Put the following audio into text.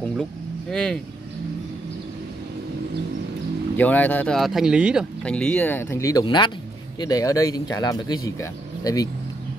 Cùng lúc. Ê. Chiều nay thanh lý thôi, thanh lý đồng nát. Chứ để ở đây thì cũng chả làm được cái gì cả. Tại vì.